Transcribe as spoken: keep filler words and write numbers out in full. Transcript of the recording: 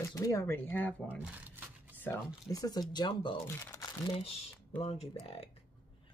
We already have one. So this is a jumbo mesh laundry bag.